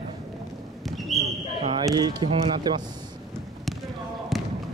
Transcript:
あ、いい基本がなってます。